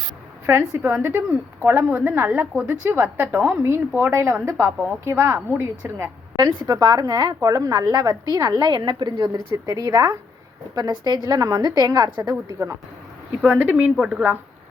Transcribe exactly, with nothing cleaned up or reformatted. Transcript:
Friends, இப்போ வந்துட்டு குழம்பு வந்து நல்லா கொதிச்சு வத்தட்டும். மீன் போடையில் வந்து பார்ப்போம். ஓகேவா? மூடி வச்சுருங்க. ஃப்ரெண்ட்ஸ், இப்போ பாருங்கள், குழம்பு நல்லா வற்றி நல்லா எண்ணெய் பிரிஞ்சு வந்துருச்சு, தெரியுதா? இப்போ இந்த ஸ்டேஜில் நம்ம வந்து தேங்காய் அரைச்சதை ஊற்றிக்கணும். இப்போ வந்துட்டு மீன் போட்டுக்கலாம்.